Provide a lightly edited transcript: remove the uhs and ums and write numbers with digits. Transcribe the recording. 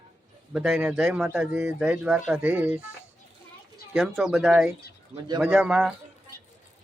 બધાને જય માતાજી, જય દ્વારકાધીશ. કેમ છો બધાય? મજામાં?